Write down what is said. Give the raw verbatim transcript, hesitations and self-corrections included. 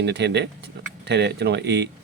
နဲ့ထည့်တယ်ထည့်တယ်ကျွန်တော် A။